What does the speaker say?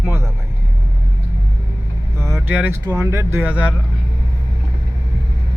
মজা পাই। তো TRX 200 2000।